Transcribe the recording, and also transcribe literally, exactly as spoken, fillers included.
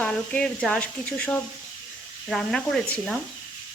কালকের যা কিছু সব রান্না করেছিলাম।